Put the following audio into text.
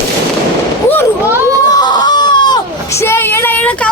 সেই এটা।